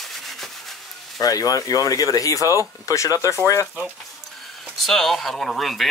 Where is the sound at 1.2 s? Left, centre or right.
Left.